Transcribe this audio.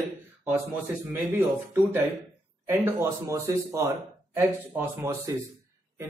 Osmosis may be of two type, end osmosis or exosmosis. In